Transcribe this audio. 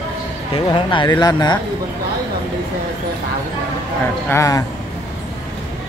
Kiểu hướng này đi lên nữa. Bên trái đi xe tàu.